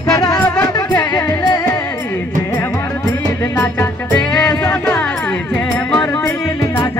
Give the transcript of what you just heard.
खराबट खेल ले जे मोर दिल नाचा ए सोनारी जे मोर दिल नाचा।